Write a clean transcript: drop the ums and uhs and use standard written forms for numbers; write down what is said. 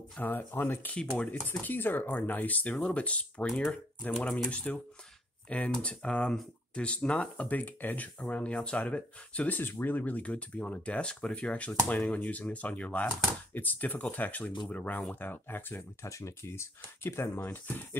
On the keyboard, the keys are nice. They're a little bit springier than what I'm used to. And there's not a big edge around the outside of it. So this is really, really good to be on a desk, but if you're actually planning on using this on your lap, it's difficult to actually move it around without accidentally touching the keys. Keep that in mind.